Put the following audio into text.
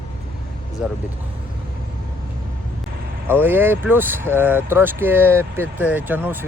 Заробітку. Але є і плюс, трошки підтягнув свій.